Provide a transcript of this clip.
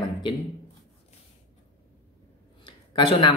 Bằng 9. Câu số 5.